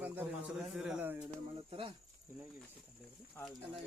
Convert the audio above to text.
ಬಂದಾರ, ಎಲ್ಲ ಮಾಡತ್ತಾರ.